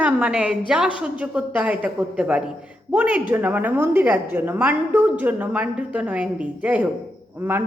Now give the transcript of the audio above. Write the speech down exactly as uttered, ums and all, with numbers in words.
মানে যা সহ্য করতে হয় তা করতে পারি বোনের জন্য, মানে মন্দিরার জন্য, মান্ডুর জন্য, মান্ডু তো নয়, যাই হোক।